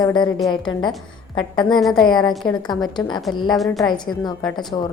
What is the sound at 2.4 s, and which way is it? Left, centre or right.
A woman's voice, centre.